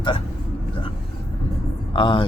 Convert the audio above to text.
아.